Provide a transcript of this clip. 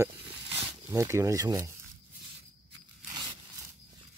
Mới kêu nó đi xuống đây.